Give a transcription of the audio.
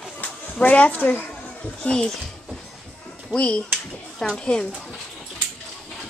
Right after we found him.